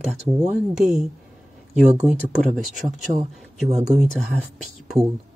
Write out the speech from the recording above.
That one day you are going to put up a structure, you are going to have people.